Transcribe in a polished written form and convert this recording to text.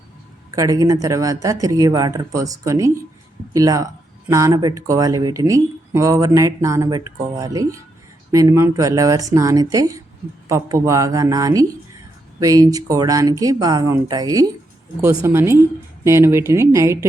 కడిగిన తర్వాత తిరిగి వాటర్ పోసుకొని ఇలా నానబెట్టుకోవాలి. వీటిని ఓవర్ నైట్ నానబెట్టుకోవాలి. మినిమం 12 అవర్స్ నానితే పప్పు బాగా నాని వేయించుకోవడానికి బాగా ఉంటాయి. కోసమని నేను వీటిని నైట్.